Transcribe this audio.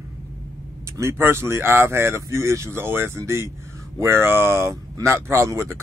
Me personally, I've had a few issues of OSND where not problem with the